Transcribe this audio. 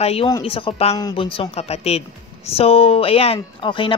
Yung isa ko pang bunsong kapatid. So, ayan, okay na.